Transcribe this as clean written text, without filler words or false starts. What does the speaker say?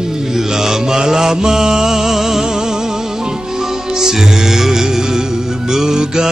Lama-lama. Semoga.